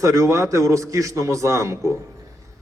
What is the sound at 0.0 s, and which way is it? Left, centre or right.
A man's voice, right.